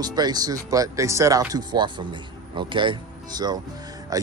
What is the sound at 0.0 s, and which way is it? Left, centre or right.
Speech, centre.